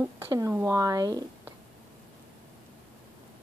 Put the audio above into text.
And white.